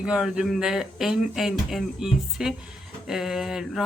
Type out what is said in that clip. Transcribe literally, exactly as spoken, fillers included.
Gördüğümde en en en iyisi e,